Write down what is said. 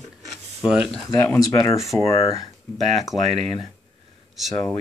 But that one's better for backlighting. So